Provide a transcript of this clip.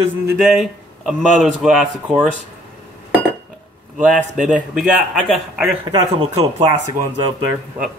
Using today, a mother's glass, of course. Glass, baby. I got a couple plastic ones up there, but.